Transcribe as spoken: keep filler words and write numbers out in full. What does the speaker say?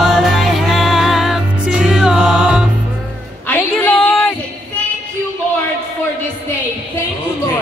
All I have to offer. Thank Are you you, Lord. Say, thank you, Lord, for this day. Thank you, Lord.